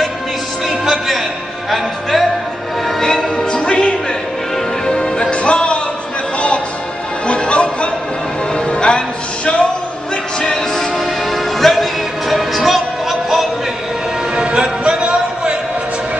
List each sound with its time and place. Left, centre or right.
0.7 s music: centre
3.0 s music: centre
3.5 s music: left
5.3 s music: left
7.2 s a sound: left
8.5 s music: left
10.4 s music: centre
14.3 s music: right